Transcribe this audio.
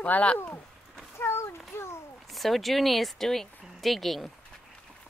Voilà. So Junie is doing digging.